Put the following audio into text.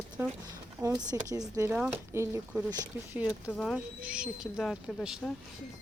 18 lira 50 kuruş bir fiyatı var. Şu şekilde arkadaşlar.